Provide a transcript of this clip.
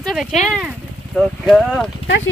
Txog pem tsev. Txog kawg. Tab sis.